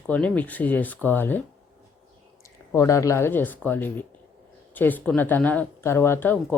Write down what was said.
కొని మిక్సీ చేసుకోవాలి, పౌడర్ లాగా చేసుకోవాలి. ఇవి చేసుకున్న తర్వాత ఇంకో.